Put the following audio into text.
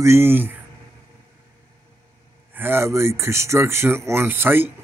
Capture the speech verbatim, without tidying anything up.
Have a construction on site.